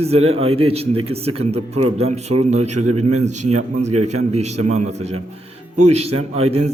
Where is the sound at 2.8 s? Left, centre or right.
Right.